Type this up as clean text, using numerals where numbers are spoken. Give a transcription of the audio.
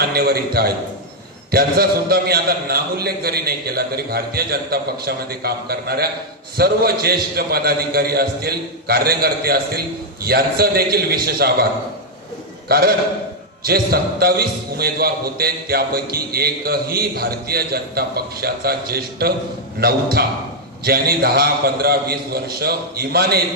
मान्यवर इथं आहेत, त्यांचा सुद्धा मी आता नामोल्लेख जरी नाही केला तरी भारतीय जनता पक्षामध्ये काम करणाऱ्या सर्व ज्येष्ठ पदाधिकारी असतील, कार्यकर्ते असतील, यांचं देखील विशेष आभार. कारण जे 27 उमेदवार होते त्यापैकी एकही भारतीय जनता पक्षाचा ज्येष्ठ नव्हता, ज्यांनी 10, 15, 20 वर्ष इमाने.